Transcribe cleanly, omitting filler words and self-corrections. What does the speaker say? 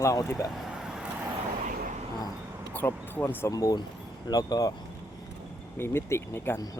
เล่าที่แบบ ครบถ้วนสมบูรณ์ แล้วก็ มีมิติในการ